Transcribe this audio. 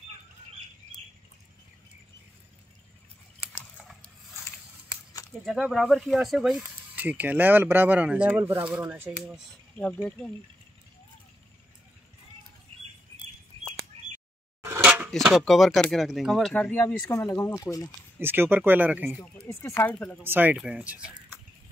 ये जगह बराबर किया से भाई, ठीक है, लेवल बराबर होना चाहिए। लेवल बराबर होना चाहिए बस। ये आप देख रहे हैं, इसको आप कवर करके रख देंगे। कवर कर दिया। अभी इसको मैं लगाऊंगा कोयला, इसके ऊपर कोयला रखेंगे, इसके साइड पे लगाऊंगा, साइड पे। अच्छा।